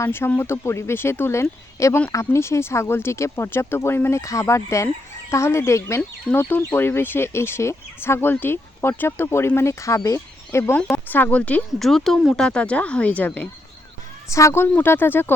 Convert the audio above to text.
মানসম্মত পরিবেশে তুলেন এবং আপনি সেই ছাগলটিকে পর্যাপ্ত পরিমাণে খাবার দেন, তাহলে দেখবেন নতুন পরিবেশে এসে ছাগলটি পর্যাপ্ত পরিমাণে খাবে এবং ছাগলটি দ্রুত মোটা তাজা হয়ে যাবে। ছাগল মোটা তাজা।